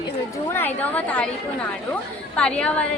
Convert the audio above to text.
June 5వ తారీఖు నాడు పర్యావరణ.